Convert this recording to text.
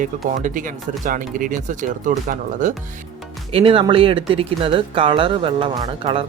ക്വാണ്ടിറ്റിക്ക് അനുസരിച്ചാണ് ഇൻഗ്രീഡിയൻസ് ചേർത്ത് കൊടുക്കാനുള്ളത്. ഇനി നമ്മൾ ഈ എടുത്തിരിക്കുന്നത് കളർ വെള്ളമാണ്. കളർ.